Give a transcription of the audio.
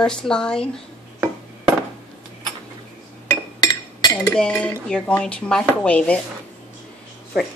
First line, and then you're going to microwave it for